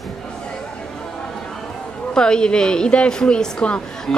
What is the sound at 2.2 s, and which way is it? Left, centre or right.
A woman's voice, centre.